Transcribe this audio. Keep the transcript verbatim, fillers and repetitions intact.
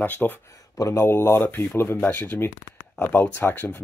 That stuff. But I know a lot of people have been messaging me about tax information.